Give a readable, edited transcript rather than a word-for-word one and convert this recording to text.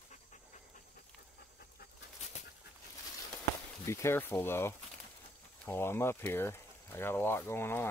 Be careful though. While I'm up here, I got a lot going on.